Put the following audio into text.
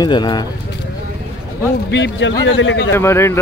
देना। वो बीप जल्दी जल्दी लेके जा। मरीन।